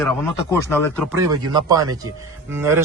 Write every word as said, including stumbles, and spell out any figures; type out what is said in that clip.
Воно також на електроприводі, на пам'яті. М,